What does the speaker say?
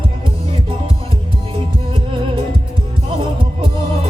ที่เขามามีเธอ เขาเขา